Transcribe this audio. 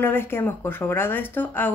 Una vez que hemos corroborado esto, hago